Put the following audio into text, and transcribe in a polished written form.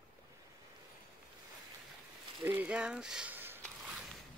물장수.